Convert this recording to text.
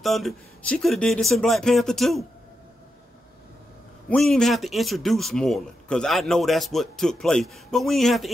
Thunder. She could have did this in Black Panther 2. We ain't even have to introduce Morlun, because I know that's what took place. But we ain't have to